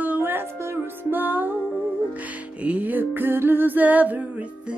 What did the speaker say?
Whisper of smoke, you could lose everything.